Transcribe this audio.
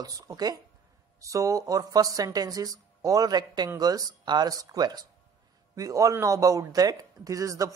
Okay, so our first sentence is all rectangles are squares. We all know about that. This is the